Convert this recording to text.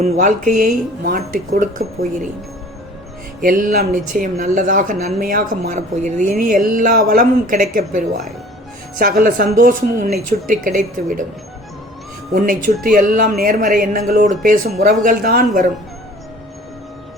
உன் வாழ்க்கையை மாற்றி கொடுக்கப் போகிறேன். எல்லாம் நிச்சயம் நல்லதாக நன்மையாக மாறப்போகிறது. இனி எல்லா வளமும் கிடைக்கப் பெறுவாய். சகல சந்தோஷமும் உன்னை சுற்றி கிடைத்துவிடும். உன்னை சுற்றி எல்லாம் நேர்மறை எண்ணங்களோடு பேசும் உறவுகள் தான் வரும்.